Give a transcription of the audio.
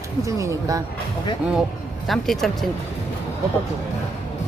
중이니까. 오케이. 짬찌 짬찌.